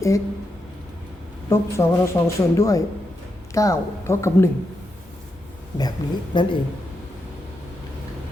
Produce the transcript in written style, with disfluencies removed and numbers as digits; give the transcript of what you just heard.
X ลบ2กำลัง2ส่วนด้วย 9 เท่ากับ 1 แบบนี้นั่นเอง